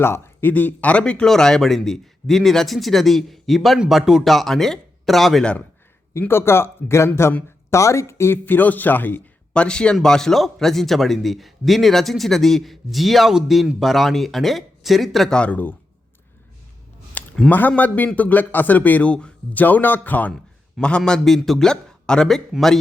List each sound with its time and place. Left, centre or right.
0.0 s a man's voice: left
0.5 s a man's voice: left
1.3 s a man's voice: centre
5.4 s a man's voice: centre
6.1 s speech: left
9.5 s a man's voice: centre
15.3 s a man's voice: centre
17.2 s a sound: left
17.5 s a man's voice: left
19.6 s a man's voice: left
20.8 s a man's voice: centre